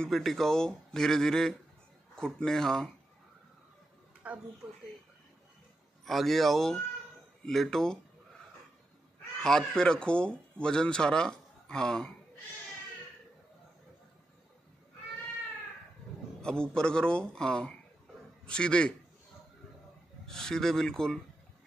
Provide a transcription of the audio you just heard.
पे टिकाओ धीरे धीरे घुटने, हाँ। अब ऊपर। आगे आओ, लेटो, हाथ पे रखो वजन सारा, हाँ। अब ऊपर करो, हाँ, सीधे सीधे बिल्कुल।